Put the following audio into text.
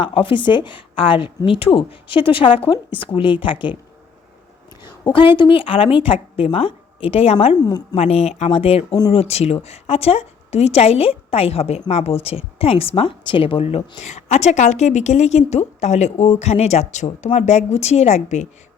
অফিসে, আর মিঠু সে তো সারাক্ষণ স্কুলেই থাকে। ওখানে তুমি আরামেই থাকবে মা, এটাই আমার মানে আমাদের অনুরোধ ছিল। আচ্ছা তুই চাইলে তাই হবে, মা বলছে। Thanks মা, ছেলে বলল। আচ্ছা কালকে বিকেলেই কিন্তু তাহলে ওখানে যাচ্ছ, তোমার ব্যাগ গুছিয়ে রাখবে।